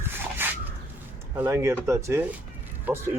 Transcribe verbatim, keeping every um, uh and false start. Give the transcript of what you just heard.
அதெல்லாம் இங்கே எடுத்தாச்சு. ஃபஸ்ட்டு.